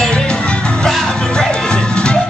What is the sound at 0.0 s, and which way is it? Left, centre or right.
Music, centre.